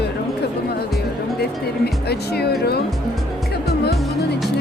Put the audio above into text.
Kabımı alıyorum, defterimi açıyorum. Kabımı bunun içine